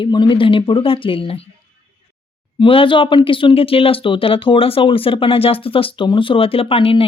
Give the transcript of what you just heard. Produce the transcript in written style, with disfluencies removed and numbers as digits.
म्हणून मी धनेपूड घातलेली नाही. मुळा जो आपण किसून घेतलेला असतो त्याला थोडासा ओलसरपणा जास्तच असतो, म्हणून सुरुवातीला पाणी नाही.